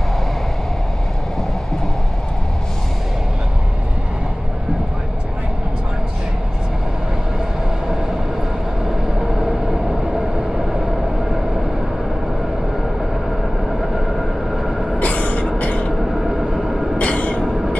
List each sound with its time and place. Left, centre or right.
9.4 s vehicle: centre
13.4 s vehicle: centre
15.0 s vehicle: left
16.2 s vehicle: centre
17.0 s train: left